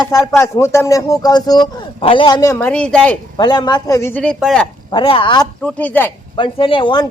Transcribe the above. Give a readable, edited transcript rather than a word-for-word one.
સરપંચ, હું તમને શું કહું છું, ભલે અમે મરી જાય, ભલે માથે વીજળી પડે, ભલે આપ તૂટી જાય, પણ છે ને ઓન.